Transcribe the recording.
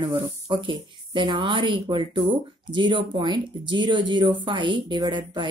வரும். Okay, then R equal to 0.005 divided by.